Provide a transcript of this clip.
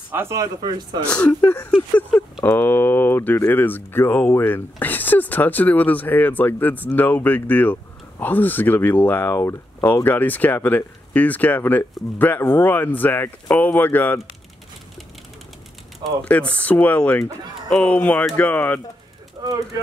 I saw it the first time. Oh, dude, it is going. He's just touching it with his hands like it's no big deal. Oh, this is going to be loud. Oh, God, he's capping it. He's capping it. Run, Zach. Oh, my God. Oh, it's swelling. Oh, my God. Oh, God.